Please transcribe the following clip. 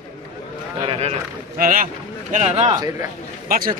రా, రా, రా. బాక్స్.